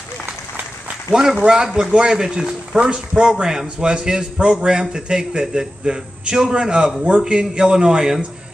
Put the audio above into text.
One of Rod Blagojevich's first programs was his program to take the children of working Illinoisans